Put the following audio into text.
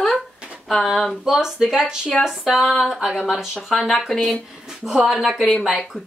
باز دیگه چی هسته؟ اگر مرا شخه نکنین، باور نکنین، من.